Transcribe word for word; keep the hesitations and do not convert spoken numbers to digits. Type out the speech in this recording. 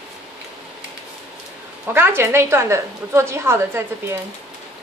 我刚刚剪那一段的，我做记号的在这边。